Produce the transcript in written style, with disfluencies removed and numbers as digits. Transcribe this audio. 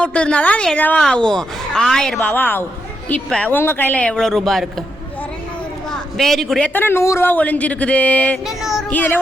Note இருந்தால் தான் அது எதவா ஆகும்? 1000 ரூபாவா ஆகும். இப்போ உங்கள் கையில் எவ்வளோ ரூபாய் இருக்கு? 200 ரூபா. Very good. எத்தனை 100 ரூபா ஒளிஞ்சிருக்குது? 200. இதில்.